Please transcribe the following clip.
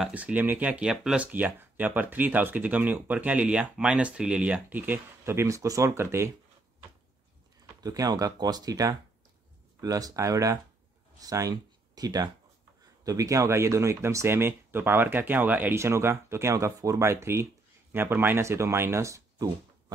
इसके लिए हमने क्या किया, प्लस किया। तो यहाँ पर 3 था, उसकी जगह हमने ऊपर क्या ले लिया, -3 ले लिया, ठीक है। तो अभी हम इसको सॉल्व करते हैं, तो क्या होगा, cos theta plus iota sine theta. तो अभी क्या होगा, ये दोनों एकदम सेम है, तो पावर का क्या होगा, एडिशन होगा। तो क्या होगा, 4/3, यहाँ पर माइनस है तो -2।